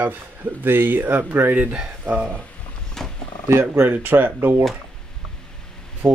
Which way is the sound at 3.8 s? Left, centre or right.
Right.